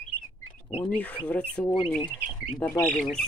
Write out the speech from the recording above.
У них в рационе добавилось.